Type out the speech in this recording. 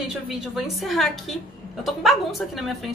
Gente, o vídeo eu vou encerrar aqui. Eu tô com bagunça aqui na minha frente.